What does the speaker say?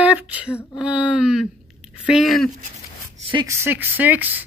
Fan 666.